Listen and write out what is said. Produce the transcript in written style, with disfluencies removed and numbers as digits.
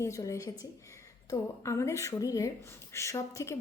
নিয়ে চলে এসেছি। তো আমাদের শরীরের সব থেকে